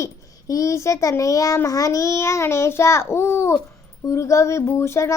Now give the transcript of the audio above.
ಈಶತನಯ ಮಹನೀಯ Ganesha. ಉ ಉರುಗವಿಭೂಷಣ.